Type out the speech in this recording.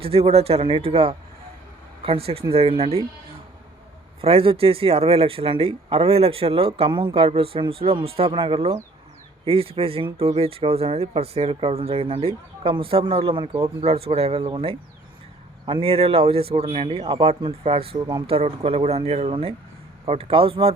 ఇది కూడా చాలా నీట్గా కన్స్ట్రక్షన్ జరిగిందండి. ప్రైస్ వచ్చేసి 60 లక్షలండి. 60 లక్షల్లో ఖమ్మం కార్పొరేషన్స్లో ముస్తాఫ్ నగర్లో east facing 2 BHK house అనేది పర్ సేల్ కావడం జరిగిందండి. ఇంకా ముస్తాఫ్ నగర్లో మనకి ఓపెన్ ప్లాట్స్ కూడా అవైలబుల్ ఉన్నాయి. అన్ని ఏరియాలో హౌజెస్ కూడా ఉన్నాయండి. Apartment flats, Mamata road, Gollagudem అన్ని ఏరియాలో ఉన్నాయి. కాబట్టి కావాల్సిన.